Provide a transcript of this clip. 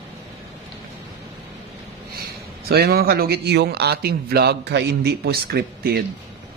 So yun mga kalugit, yung ating vlog kay hindi po scripted.